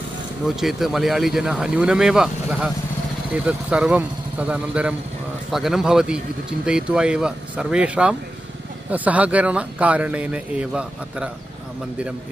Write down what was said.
No चेत् मलयाळीजनाः न्यूनमेव, अतः एतत् सर्वं तदनन्तरं स्थगनं भवति इति चिन्तयित्वा एव सर्वेषां सहकरणकारणेन एव अत्र मन्दिरं।